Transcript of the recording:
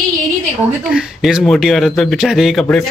ये नहीं देखोगे तुम। इस मोटी औरत पे बेचारे ये कपड़े।